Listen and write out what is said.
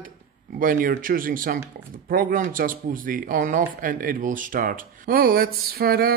When you're choosing some of the programs, just push the on off and it will start. Well, let's find out.